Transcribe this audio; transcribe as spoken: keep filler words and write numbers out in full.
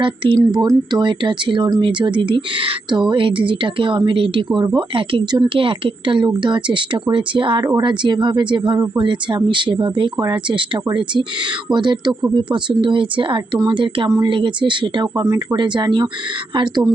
তিন বোন, তো এটা ছিল ওর মেজো দিদি। তো এই দিদিটাকেও আমি রেডি করব। এক একজনকে এক একটা লুক দেওয়ার চেষ্টা করেছি, আর ওরা যেভাবে যেভাবে বলেছে আমি সেভাবেই করার চেষ্টা করেছি। ওদের তো খুবই পছন্দ হয়েছে, আর তোমাদের কেমন লেগেছে সেটাও কমেন্ট করে জানিও। আর তোমরা।